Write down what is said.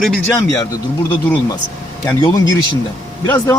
Görebileceğin bir yerde dur. Burada durulmaz. Yani yolun girişinde. Biraz devam.